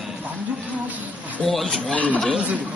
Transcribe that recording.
만족하시는 아주 좋아하는데?